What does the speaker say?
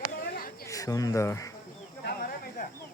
সুন্দর।